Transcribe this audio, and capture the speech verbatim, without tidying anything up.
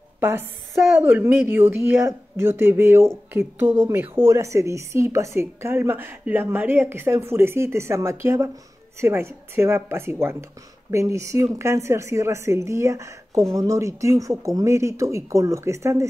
Pasado el mediodía, yo te veo que todo mejora, se disipa, se calma, la marea que está enfurecida y te zamaqueaba se va, se va apaciguando. Bendición, Cáncer, cierras el día con honor y triunfo, con mérito y con los que están de